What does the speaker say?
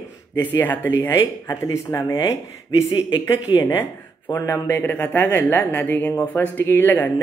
240 49 21 කියන phone number එකට කතා කරලා නදීගෙන් ඔෆර්ස් ටික ඉල්ලගන්න.